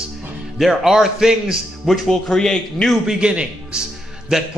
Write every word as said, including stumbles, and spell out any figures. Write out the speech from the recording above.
There are things which will create new beginnings that